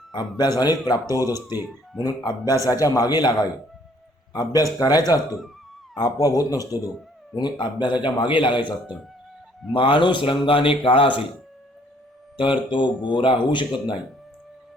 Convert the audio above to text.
अभ्यासानेच प्राप्त होत असते, म्हणून अभ्यासाच्या मागे लागावे. अभ्यास करायचा असतो, आपोआप होत नसतो तो, म्हणून अभ्यासाच्या मागे लागायचं असतं. माणूस रंगाने काळा असेल तर तो गोरा होऊ शकत नाही.